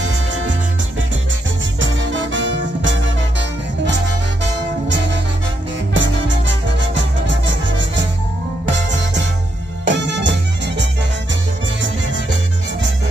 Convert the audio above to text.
(no speech)